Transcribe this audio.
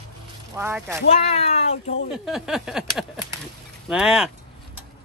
Quá trời. Wow, trời. Nè.